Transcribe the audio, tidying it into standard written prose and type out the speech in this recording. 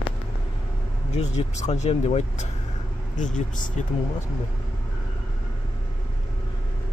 170 қанша деп айтты. 177 мың ба сондай.